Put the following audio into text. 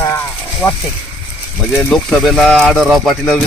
वाटते. म्हणजे लोकसभेला आढळराव पाटील.